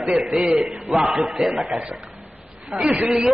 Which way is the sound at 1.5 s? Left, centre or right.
Centre.